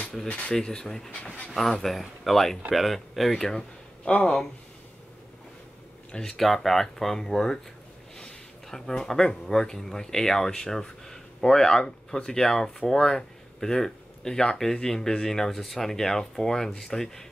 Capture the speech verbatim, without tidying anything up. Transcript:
This face this way. Ah, there. The lighting's better. There we go. Um, I just got back from work. Talk about, I've been working like eight hour shift. Boy, I'm supposed to get out at four, but it, it got busy and busy, and I was just trying to get out at four, and just like.